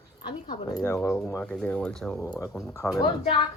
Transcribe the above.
আমি খাবো না। এই দেখো, মাকে দিয়ে বলছে ও এখন খাবে না। যা।